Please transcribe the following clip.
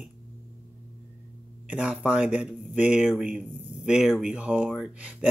And I find that very, very hard.